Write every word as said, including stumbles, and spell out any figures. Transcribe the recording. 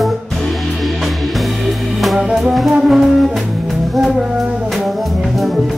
Brother, brother, brother, brother, brother, brother, brother.